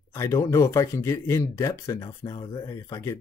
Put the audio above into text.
I don't know if I can get in depth enough now if I get